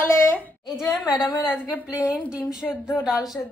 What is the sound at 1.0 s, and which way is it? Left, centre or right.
Speech, centre.